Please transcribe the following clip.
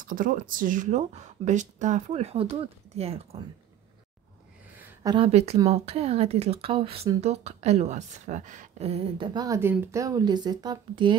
تقدروا تسجلوا باش تضاعفوا الحظوظ ديالكم. رابط الموقع غادي تلقاوه في صندوق الوصف. دابا غادي نبداو les étapes ديال.